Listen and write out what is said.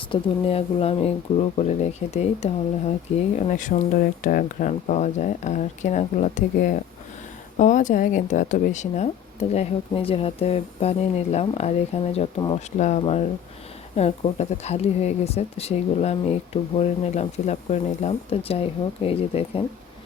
তো ধনিয়াগুলো আমি গুঁড়ো করে রেখে দিই, তাহলে হয় কি অনেক সুন্দর একটা ঘ্রাণ পাওয়া যায়। আর কেনাগুলো থেকে পাওয়া যায় কিন্তু এত বেশি না। তো যাই হোক, নিজের হাতে বানিয়ে নিলাম। আর এখানে যত মশলা আমার কৌটাতে খালি হয়ে গেছে, তো সেইগুলো আমি একটু ভরে নিলাম, ফিল আপ করে নিলাম। তো যাই হোক, এই যে দেখেন।